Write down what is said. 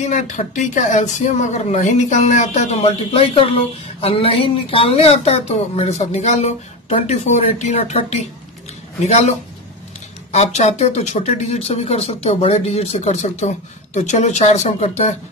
और 30 का एलसीएम अगर नहीं निकालने आता है तो मल्टीप्लाई कर लो, और नहीं निकालने आता है तो मेरे साथ निकाल लो। 24, 18 और 30 निकाल लो। आप चाहते हो तो छोटे डिजिट से भी कर सकते हो, बड़े डिजिट से कर सकते हो। तो चलो 4 से हम करते हैं।